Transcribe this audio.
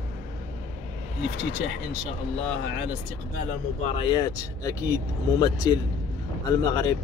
الافتتاح إن شاء الله على استقبال المباريات. أكيد ممثل المغرب.